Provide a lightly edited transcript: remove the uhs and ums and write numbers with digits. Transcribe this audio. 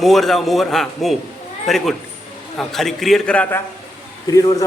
Mover जावा, mover. हां, move, very good. हां, खाली क्रिएट करा. आता क्रिएटवर जा.